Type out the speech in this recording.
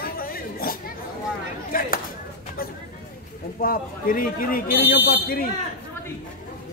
Om Pap, kiri, kiri, kiri, Om Pap, kiri.